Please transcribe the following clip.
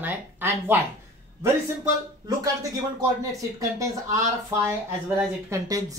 And why? Very simple. Look at the given coordinates. It contains r, phi as well as it contains.